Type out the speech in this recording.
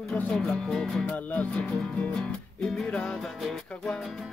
Un oso blanco con alas de cóndor y mirada de jaguar.